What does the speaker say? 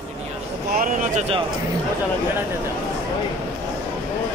پار ہے نا چاچا، وہ چلا گیا۔